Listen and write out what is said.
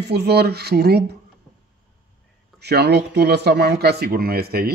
Difuzor, șurub și unlock tool ăsta mai mult ca sigur nu este.